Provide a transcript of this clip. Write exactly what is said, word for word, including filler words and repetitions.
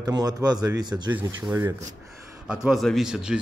Поэтому от вас зависит жизнь человека. От вас зависит жизнь.